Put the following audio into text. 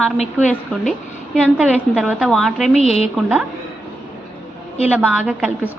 కారం ఎక్కువ వేసుకోండి. ఇదంతా వేసిన తర్వాత వాటర్ ఏమీ వేయకుండా ఇలా బాగా కలిపేసుకో.